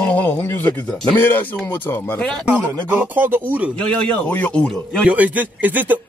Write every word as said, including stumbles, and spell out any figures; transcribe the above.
Hold on, hold on. Who music is that? Let me hear that shit one more time. Matter of fact. Uda, nigga. I'ma call the Uda. Yo, yo, yo. Call your Uda. Yo, yo, is this, is this the?